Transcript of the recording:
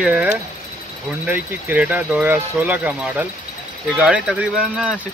है हुंडई की क्रेटा 2016 का मॉडल। ये गाड़ी तकरीबन।